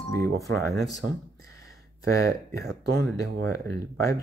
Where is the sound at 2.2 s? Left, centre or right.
Right.